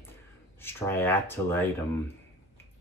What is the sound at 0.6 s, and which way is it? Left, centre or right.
Speech, centre.